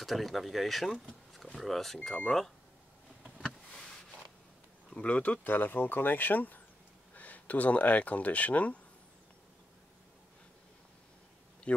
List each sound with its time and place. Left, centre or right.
0.0 s speech: centre
1.0 s a sound: centre
2.2 s speech: centre
4.9 s speech: left
11.7 s speech: left